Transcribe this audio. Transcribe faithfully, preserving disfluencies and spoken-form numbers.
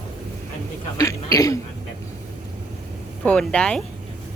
อันที่เขามาที่มาเบิ่งอันแบบ โผนได้